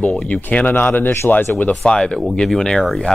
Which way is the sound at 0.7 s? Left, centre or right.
Left.